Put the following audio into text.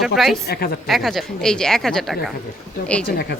Price 1000 টাকা। 1000। এই যে 1000 টাকা। এই যে। 1000।